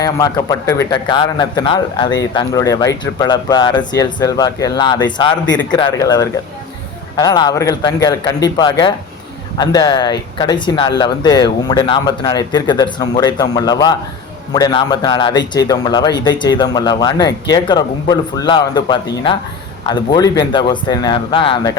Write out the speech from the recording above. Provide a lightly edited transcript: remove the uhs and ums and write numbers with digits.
மயமாக்கப்பட்டு விட்ட காரணத்தினால் அதை தங்களுடைய வயிற்று பிழப்பு, அரசியல் செல்வாக்கு எல்லாம் அதை சார்ந்து இருக்கிறார்கள் அவர்கள். அதனால் அவர்கள் தங்கள் கண்டிப்பாக அந்த கடைசி நாளில் வந்து உம்முடைய நாமத்தினாலே தீர்க்க தரிசனம் உரைத்தோம் அல்லவா, உம்முடைய நாமத்தினால் அதை செய்தோம் அல்லவா, இதை செய்தோம் அல்லவான்னு கேட்குற கும்பல் ஃபுல்லாக வந்து பார்த்தீங்கன்னா அது போலி பெந்தகோஸ்தினர் தான். அந்த.